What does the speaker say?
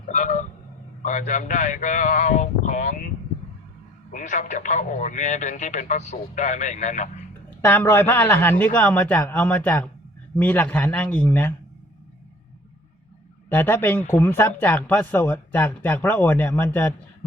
เออจำได้ก็เอาของ ขุมทรัพย์จากพระโอษฐ์เนี่ยเป็นที่เป็นพระสูตรได้ไหมอย่างนั้นอ่ะ ตามรอยพระอรหันต์นี่ก็เอามาจากมีหลักฐานอ้างอิงนะ แต่ถ้าเป็นขุมทรัพย์จากพระโสตจากพระโอษฐ์เนี่ย มันจะ